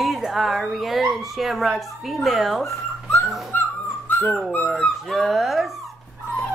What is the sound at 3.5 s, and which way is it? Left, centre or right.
Dog, left.